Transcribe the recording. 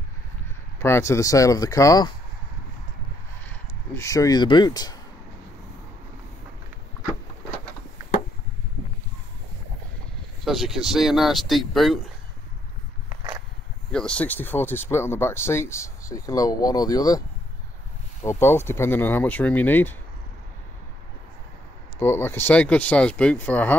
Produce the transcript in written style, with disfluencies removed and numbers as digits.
prior to the sale of the car. I'll just show you the boot. So as you can see, a nice deep boot. You've got the 60-40 split on the back seats, so you can lower one or the other, or both, depending on how much room you need. But like I say, good sized boot for a